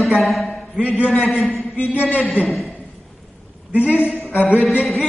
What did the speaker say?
You can rejuvenate them. This is a.